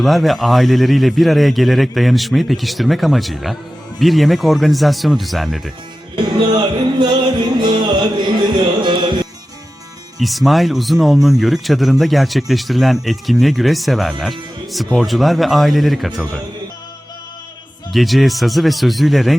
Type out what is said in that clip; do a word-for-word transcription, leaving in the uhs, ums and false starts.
Ve aileleriyle bir araya gelerek dayanışmayı pekiştirmek amacıyla bir yemek organizasyonu düzenledi. İsmail Uzunoğlu'nun Yörük Çadırı'nda gerçekleştirilen etkinliğe güreş severler, sporcular ve aileleri katıldı. Geceye sazı ve sözüyle renk